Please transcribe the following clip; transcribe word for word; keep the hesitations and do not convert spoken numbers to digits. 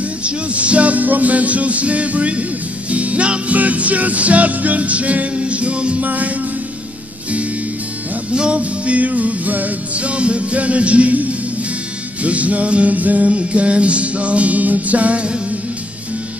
Yourself from mental slavery. Not but yourself can change your mind. Have no fear of atomic energy, 'cause none of them can stop the time.